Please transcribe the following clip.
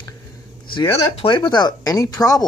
So yeah, that played without any problem.